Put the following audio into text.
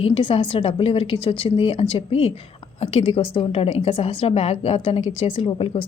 ఏంటి సహస్ర డబ్బులు ఎవరికి ఇచ్చొచ్చింది అని చెప్పి కిందికి వస్తూ ఉంటాడు. ఇంకా సహస్ర బ్యాగ్ అతనికి ఇచ్చేసి లోపలికి వస్తూ.